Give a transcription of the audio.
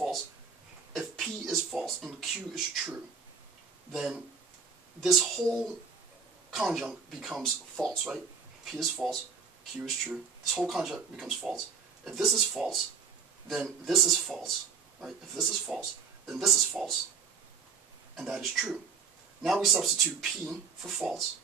False. If P is false and Q is true, then this whole conjunct becomes false, right? P is false, Q is true. This whole conjunct becomes false. If this is false, then this is false, right? If this is false, then this is false, and that is true. Now we substitute P for false.